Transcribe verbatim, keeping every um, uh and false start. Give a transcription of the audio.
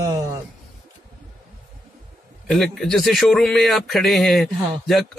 जैसे शोरूम में आप खड़े हैं हाँ। या।